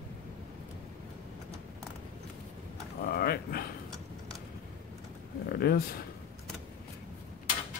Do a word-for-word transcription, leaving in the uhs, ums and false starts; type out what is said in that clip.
All right, there it is.